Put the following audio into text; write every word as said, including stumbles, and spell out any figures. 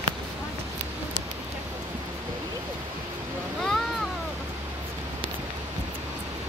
Oh.